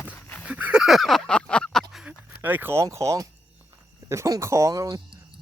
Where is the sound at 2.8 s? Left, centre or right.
Right.